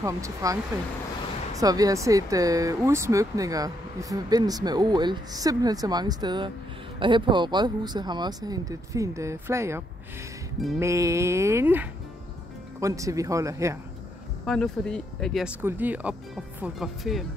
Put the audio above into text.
Kom til Frankrig. Så vi har set udsmykninger i forbindelse med OL simpelthen så mange steder. Og her på Rådhuset har man også hængt et fint flag op. Men grund til, at vi holder her, var nu fordi, at jeg skulle lige op og fotografere.